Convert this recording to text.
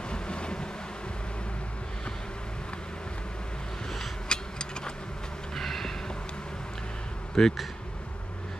Pyk.